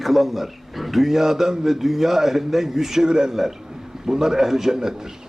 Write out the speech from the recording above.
Kılanlar, dünyadan ve dünya ehlinden yüz çevirenler, bunlar ehli cennettir.